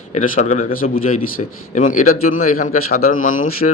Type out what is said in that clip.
এটা সরকারের কাছে বুঝাই দিছে। এবং এটার জন্য এখানকার সাধারণ মানুষের।